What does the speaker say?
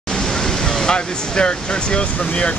Hi, this is Derek Turcios from New York